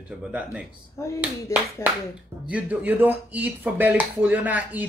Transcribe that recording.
But that next. How you eat this, Kevin? You don't eat for belly full. You're not eating.